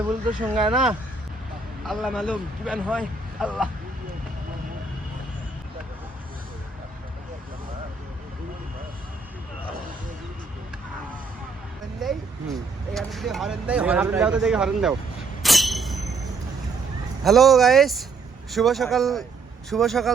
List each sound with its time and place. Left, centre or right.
0.3 s speech: right
0.7 s speech: centre
12.9 s speech: centre
15.4 s a sound: centre
17.2 s speech: centre